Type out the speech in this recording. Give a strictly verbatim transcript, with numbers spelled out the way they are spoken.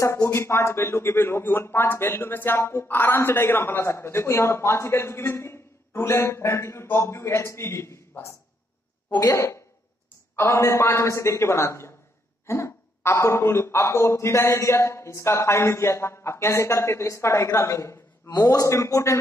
कोई भी पांच वैल्यू गिवन होगी, उन पांच वैल्यू में से आपको आराम से डायग्राम बना सकते हो। देखो यहाँ पर पांच ही वैल्यू गिवन थी, true length, front view, top view, H P, V P, बस हो गया। अब हमने पांच में से देख के बना दिया है ना। आपको टू, आपको थीटा नहीं दिया था, इसका फाई नहीं दिया था, आप कैसे करते, तो इसका डायग्राम है मोस्ट इंपोर्टेंट।